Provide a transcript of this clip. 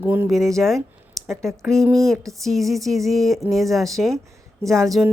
গুণ বেড়ে যায়, একটা ক্রিমি, একটা চিজি চিজিনেস আসে, যার জন্য।